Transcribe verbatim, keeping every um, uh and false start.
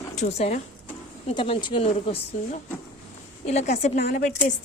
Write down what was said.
చూసారా ఎంత మంచిగా నురుగు వస్తుందో. ఇలా కాసేపు నానబెట్టేస్తే.